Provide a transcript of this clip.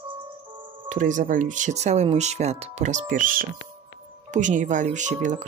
Której zawalił się cały mój świat po raz pierwszy. Później walił się wielokrotnie.